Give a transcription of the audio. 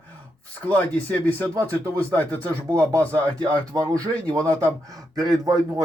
В складі 70-20, то ви знаєте, це ж була база артвооружень, вона там перед війною.